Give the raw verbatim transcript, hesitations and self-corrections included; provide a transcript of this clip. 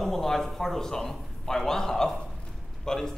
Normalize the partial sum by one half, but instead.